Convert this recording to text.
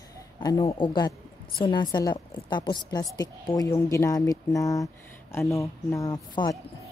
Ano, ugat. So tapos plastic po yung ginamit na ano na pot.